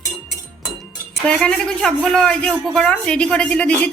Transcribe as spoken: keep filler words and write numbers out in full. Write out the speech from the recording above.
তো এখানে দেখুন সবগুলো এই যে উপকরণ রেডি করে দিল দিদি।